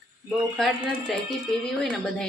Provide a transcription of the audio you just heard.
બહુ ખાટ નથી રાખી, પીવી હોય ને બધા.